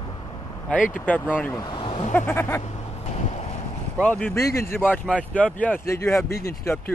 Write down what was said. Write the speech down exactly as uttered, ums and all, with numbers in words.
I ate the pepperoni one. For all the vegans that watch my stuff, yes, they do have vegan stuff too.